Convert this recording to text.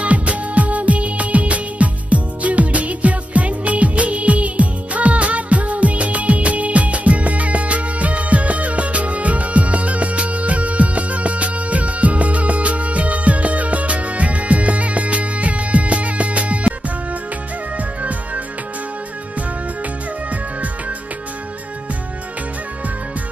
हाथों में, चूड़ी जो खनकी हाथों में।